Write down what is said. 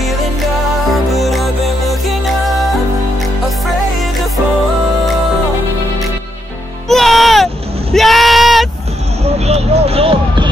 Feeling down, but I've been looking up, afraid to fall. What? Yes!